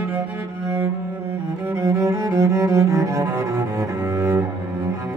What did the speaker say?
(no speech)